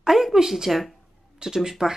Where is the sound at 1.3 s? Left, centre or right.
Centre.